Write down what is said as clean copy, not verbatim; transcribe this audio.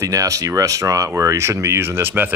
Nasty restaurant where you shouldn't be using this method.